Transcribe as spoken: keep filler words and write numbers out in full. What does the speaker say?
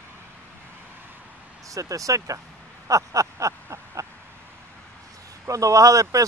Se te seca. Cuando baja de peso.